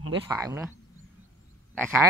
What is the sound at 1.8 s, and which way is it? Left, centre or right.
Speech, centre.